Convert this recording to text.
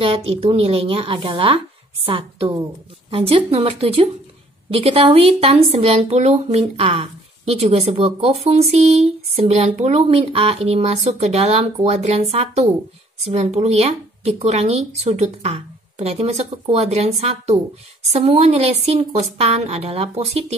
Itu nilainya adalah 1. Lanjut nomor 7. Diketahui tan 90 min A. Ini juga sebuah kofungsi. 90 min A ini masuk ke dalam kuadran 1. 90 ya, dikurangi sudut A. Berarti masuk ke kuadran 1. Semua nilai sin cos tan adalah positif.